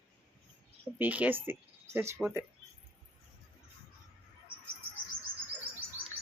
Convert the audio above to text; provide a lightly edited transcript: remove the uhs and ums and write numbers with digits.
పీకేస్తే చచ్చిపోతే.